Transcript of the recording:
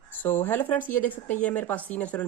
So hello friends, ये देख सकते हैं ये मेरे पास सी नेचुरल।